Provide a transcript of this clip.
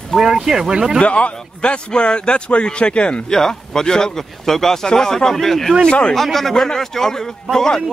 We are here. We're not That's where you check in. Yeah, but you have to go. So guys, So what's the problem? Sorry, I'm gonna arrest you all. For what?